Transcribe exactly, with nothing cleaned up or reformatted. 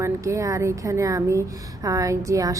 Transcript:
আর এখানে আমি যে।